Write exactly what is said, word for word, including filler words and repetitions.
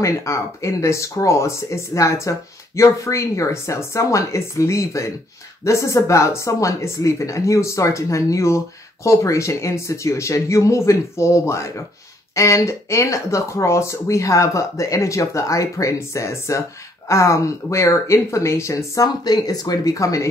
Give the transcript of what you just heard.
Up in this cross is that uh, you're freeing yourself. Someone is leaving. This is about someone is leaving, a new start in a new corporation institution. You're moving forward. And in the cross, we have uh, the energy of the High Priestess, um, where information, something is going to be coming.